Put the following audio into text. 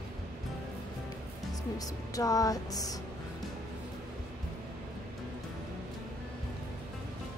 Let's move some dots.